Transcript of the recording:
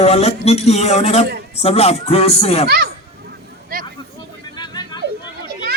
ตัวเล็กนิดเดียวนะครับสำหรับครูเสียบ